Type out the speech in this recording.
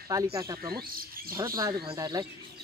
पालिकाका प्रमुख भरतबहादुर भण्डारीलाई।